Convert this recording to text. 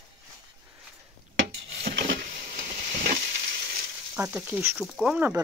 А такий щупком набираю.